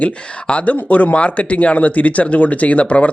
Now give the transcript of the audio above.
അതും ഒരു മാർക്കറ്റിംഗ് ആണെന്ന് തിരിച്ചറിഞ്ഞുകൊണ്ട് ചെയ്യുന്ന.